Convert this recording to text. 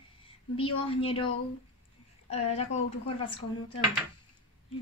Bílohnědou, takovou tu chorvatskou Nutellu.